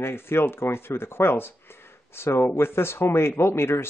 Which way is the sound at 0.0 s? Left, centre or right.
Left.